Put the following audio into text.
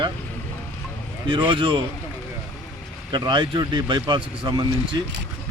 ఈరోజు ఇక్కడ రాయచోటి బైపాస్కి సంబంధించి